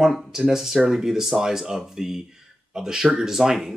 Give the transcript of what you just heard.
Want to necessarily be the size of the shirt you're designing.